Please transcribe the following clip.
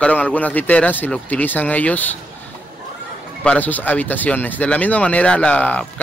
Colocaron algunas literas y lo utilizan ellos para sus habitaciones. De la misma manera, la